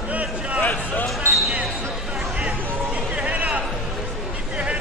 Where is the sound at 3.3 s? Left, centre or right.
Right.